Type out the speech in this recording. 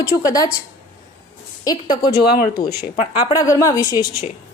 ઓછું કદાચ 1% જોવા મળતું હશે, પણ આપણા ઘરમાં વિશેષ છે.